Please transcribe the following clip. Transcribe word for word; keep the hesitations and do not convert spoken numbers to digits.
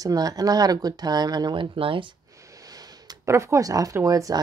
And that, and I had a good time and it went nice. But of course, afterwards, I